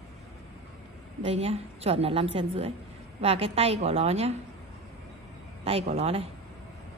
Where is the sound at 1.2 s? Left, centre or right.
Centre.